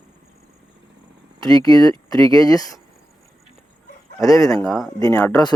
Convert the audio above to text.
3 kgs. అదేవిధంగా దీని address.